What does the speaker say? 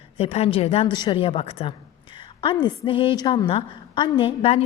Ve pencereden dışarıya baktı. Annesine heyecanla "Anne, ben